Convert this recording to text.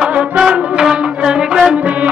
Sən qəmli.